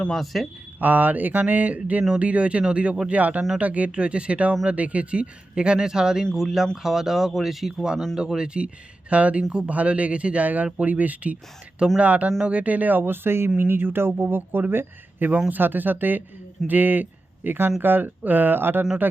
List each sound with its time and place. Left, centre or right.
0.1 s speech: centre
0.8 s speech: right